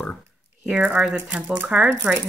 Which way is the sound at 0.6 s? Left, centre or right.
Centre.